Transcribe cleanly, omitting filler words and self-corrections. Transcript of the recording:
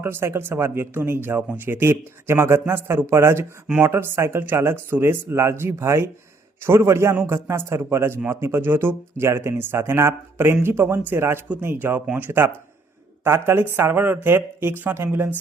Motorcycle સવાર વ્યક્તિઓને ઈજાઓ પહોંચી હતી, જેમાં ઘટના સ્થળ ઉપર જ મોટરસાયકલ ચાલક સુરેશ લાલજીભાઈ છોડવડિયાનું ઘટના સ્થળ ઉપર જ મોત નીપજ્યું હતું, જ્યારે તેની સાથેના પ્રેમજી પવનસિંહ રાજપૂતને ઈજાઓ પહોંચતા તાત્કાલિક સારવાર અર્થે 108 એમ્બ્યુલન્સ.